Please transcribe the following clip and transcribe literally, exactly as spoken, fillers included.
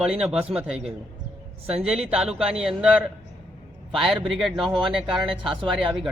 બળીને ભસ્મ થઈ ગયું. સંજેલી તાલુકાની અંદર ફાયર બ્રિગેડ ન હોવાને કારણે છાસવારે આવી.